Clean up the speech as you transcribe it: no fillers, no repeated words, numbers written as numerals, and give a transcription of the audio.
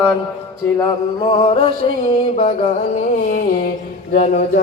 ছিলাম মোরা সেই বাগানে, যেন।